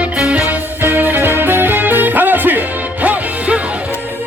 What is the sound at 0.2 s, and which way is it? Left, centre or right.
Music, centre.